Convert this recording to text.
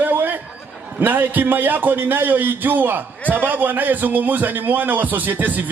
Wewe na hekima yako ninayoijua, sababu anayezungumza ni mwana wa société civile.